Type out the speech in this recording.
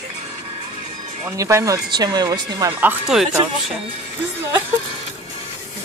Он не поймет, зачем мы его снимаем. А кто это вообще? Не знаю.